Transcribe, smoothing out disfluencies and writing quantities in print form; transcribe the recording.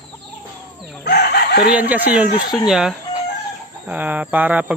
Ayan. Pero yan kasi yung gusto niya, para pag